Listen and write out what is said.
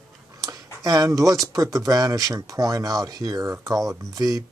And let's put the vanishing point out here, call it V.